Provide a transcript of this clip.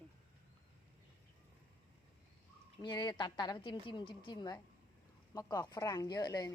มีอะไรจะตัดตัดแล้วจิ้มจิ้มจิ้มจิ้มไว้ มะกอกฝรั่งเยอะเลย